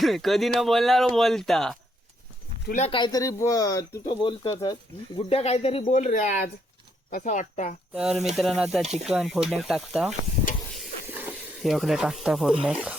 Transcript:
कधी न बोलणार बोलता. तुला काहीतरी तू तो बोलतो, गुड्ड्या काहीतरी बोल रे, आज कसा वाटता? तर मित्रांनो, आता चिकन फोडण्याक टाकता, इकडे टाकता फोडण्याक.